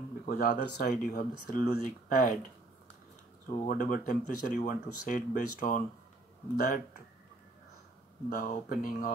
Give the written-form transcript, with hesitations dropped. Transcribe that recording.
Because other side you have the cellulosic pad, so whatever temperature you want to set based on that, the opening